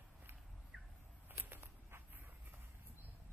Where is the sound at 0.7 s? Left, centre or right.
Centre.